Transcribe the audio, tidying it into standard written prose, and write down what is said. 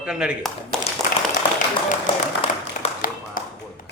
అడిగి.